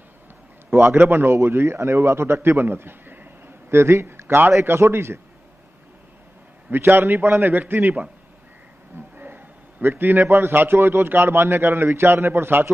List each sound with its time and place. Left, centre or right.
0.8 s a man's voice: right
3.7 s a man's voice: right
6.7 s a man's voice: right
9.1 s a sound: right
10.5 s a man's voice: right